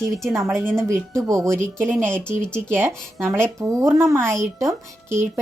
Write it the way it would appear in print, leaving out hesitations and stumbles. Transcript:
Negativity നമ്മളിൽ നിന്ന് വിട്ടുപോകും. ഒരിക്കലും നെഗറ്റിവിറ്റിക്ക് നമ്മളെ പൂർണ്ണമായിട്ടും.